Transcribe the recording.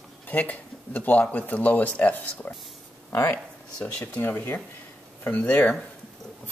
Pick the block with the lowest F score. Alright, so shifting over here. From there, of